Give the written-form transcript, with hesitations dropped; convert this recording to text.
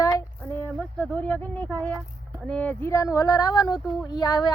અને મસ્ત ધોરિયા કરી નાખ્યા છે અને જીરાનું હલર આવવાનું હતું એ હવે.